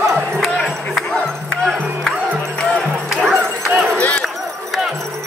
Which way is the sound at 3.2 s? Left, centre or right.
Centre.